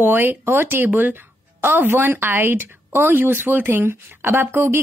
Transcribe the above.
Boy, a table, a one eyed, a useful thing. अब आप कहोगे।